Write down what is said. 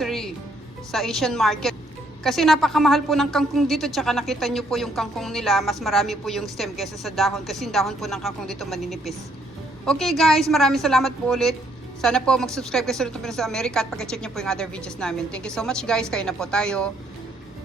Sa Asian market. Kasi napakamahal po ng kangkong dito, tsaka nakita nyo po yung kangkong nila, mas marami po yung stem kaysa sa dahon kasi yung dahon po ng kangkong dito maninipis. Okay guys, maraming salamat po ulit. Sana po mag-subscribe kayo sa Lutong Pinas sa Amerika at pag-check nyo po yung other videos namin. Thank you so much, guys. Kain na po tayo.